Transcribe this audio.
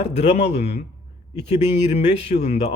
Dramalı'nın 2025 yılında.